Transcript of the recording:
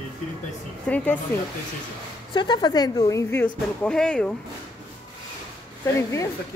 35. 35. O senhor está fazendo envios pelo correio? O senhor envia?